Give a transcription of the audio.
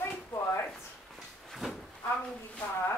Trei părți am indicat.